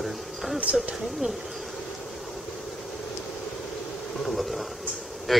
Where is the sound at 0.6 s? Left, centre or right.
Right.